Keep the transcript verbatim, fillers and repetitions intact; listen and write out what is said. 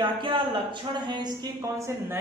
क्या क्या लक्षण हैं इसके, कौन से नए।